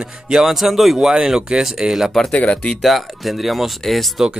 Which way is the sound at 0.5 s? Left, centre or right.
Centre.